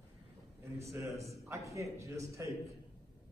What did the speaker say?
And he says, I can't just take